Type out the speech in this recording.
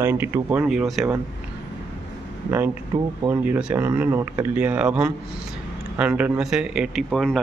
92.07, 92.07 हमने नोट कर लिया है। अब हम 100 में से 80.